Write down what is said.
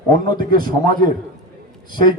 অন্যদিকে সমাজের সেই।